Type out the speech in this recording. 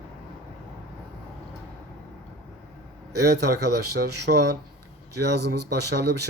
Evet arkadaşlar, şu an cihazımız başarılı bir şekilde.